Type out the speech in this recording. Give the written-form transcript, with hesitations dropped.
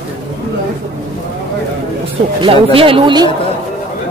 بصوا لا وفيها لولي.